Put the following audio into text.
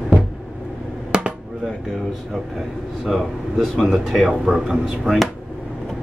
Where that goes, okay. So this one, the tail broke on the spring.